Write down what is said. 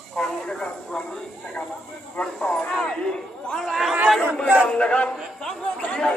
ของนะครับสวนนะครับสวนต่อปุ๋ย วัยรุ่นมือดำนะครับ เพียง